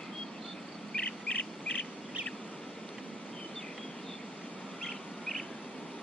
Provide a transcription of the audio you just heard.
(no speech)